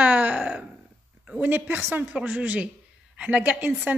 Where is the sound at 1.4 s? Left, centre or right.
Right.